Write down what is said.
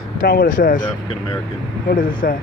Tell me what it says. African American. What does it say?